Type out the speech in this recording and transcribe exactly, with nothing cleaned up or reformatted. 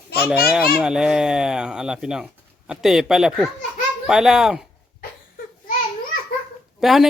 ไปแล้วเมื่อแล้วอะไรพี่น้องอาเตไปแล้วผู้ ไปแล้วไปเอาใน